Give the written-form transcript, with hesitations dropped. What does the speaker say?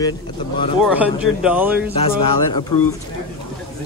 At the bottom. $400. That's valid. Approved.